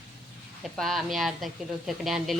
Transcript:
हे पहा, आम्ही अर्धा किलो खेकडे आणलेले.